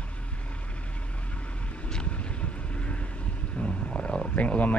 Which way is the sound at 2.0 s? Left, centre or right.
Left.